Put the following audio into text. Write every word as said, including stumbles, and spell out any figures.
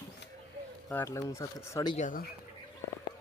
હા, એટલે ઊંચા સડી ગયા હતા.